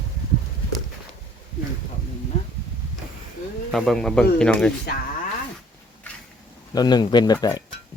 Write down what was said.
ໜຶ້ງເຂົ້າໜຶ້ງນະ. ມາเบิ่ง มาเบิ่งพี่น้องเอ้ย ลาวนึ่งเป็นแบบใด